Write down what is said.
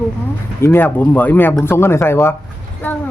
อีแม่บุ๋มบ่อีแม่บุ๋มส่งเงินให้ใส่บ่ ลอง